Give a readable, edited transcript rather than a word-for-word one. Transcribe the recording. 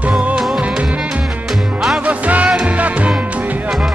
A gozar la cumbia.